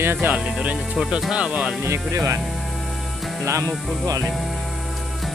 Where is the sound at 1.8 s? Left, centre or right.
Right.